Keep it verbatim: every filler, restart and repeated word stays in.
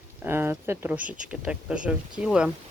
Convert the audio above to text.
Це трошечки так пожовтіло.